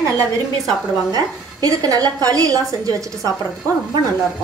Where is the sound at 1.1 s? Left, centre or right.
Right.